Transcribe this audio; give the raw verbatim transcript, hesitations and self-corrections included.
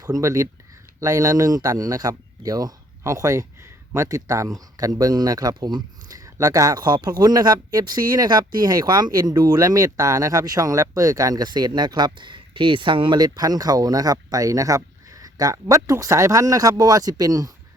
ผลผลิต ไร่ละหนึ่งตันนะครับ เดี๋ยวเราค่อย มาติดตามกันเบิ้งนะครับผม แล้วก็ขอบพระคุณนะครับ FC นะครับที่ให้ความเอ็นดูและเมตตานะครับ ช่องแรปเปอร์การเกษตรนะครับ ที่สั่งเมล็ดพันธุ์เขานะครับไปนะครับ กะบัดทุกสายพันธุ์นะครับบ่ว่าสิเป็น